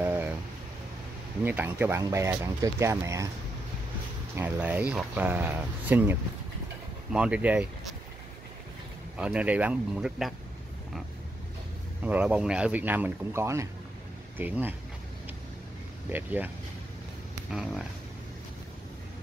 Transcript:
Cũng như tặng cho bạn bè, tặng cho cha mẹ ngày lễ hoặc là sinh nhật, Mother's Day. Ở nơi đây bán bông rất đắt. Loại bông này ở Việt Nam mình cũng có nè, kiển nè, đẹp chưa? Đó.